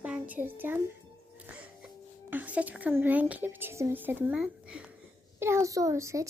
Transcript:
Ben çizeceğim. Seç bakalım, renkli bir çizim istedim ben. Biraz zor seç.